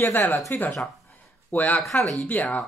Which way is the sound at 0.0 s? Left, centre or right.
Left.